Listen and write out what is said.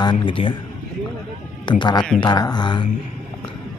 Gitu ya, tentara-tentaraan.